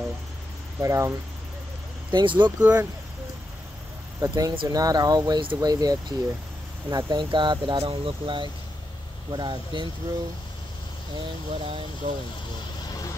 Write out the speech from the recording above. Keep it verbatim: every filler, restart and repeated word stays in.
But um, things look good, but things are not always the way they appear. And I thank God that I don't look like what I've been through and what I am going through.